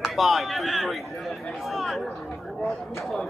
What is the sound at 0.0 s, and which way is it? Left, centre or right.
Speech, centre.